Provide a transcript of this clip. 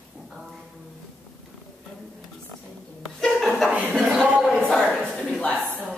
Everybody's taken. It's always hardest to be last. So.